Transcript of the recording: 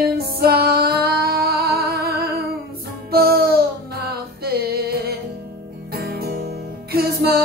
Signs above my face, 'cause my